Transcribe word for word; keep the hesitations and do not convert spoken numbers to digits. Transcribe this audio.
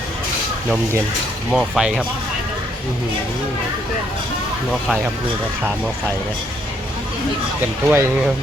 นมเย็นหม้อไฟครับ อือหือ หม้อไฟครับนี่ราคาหม้อไฟนะ เต็มถ้วยนี่ครับ